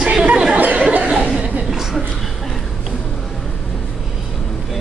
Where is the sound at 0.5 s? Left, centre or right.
Right.